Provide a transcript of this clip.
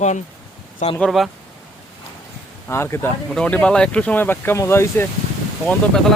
এখন স্নান করবা। আর কিতা, মোটামুটি বালা একটু সময় বাক্কা মজা হইছে। তখন তো পেতলা।